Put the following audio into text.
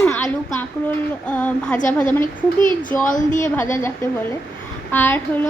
আলু কাঁকরোল ভাজা ভাজা, মানে খুবই জল দিয়ে ভাজা যাকে বলে। আর হলো।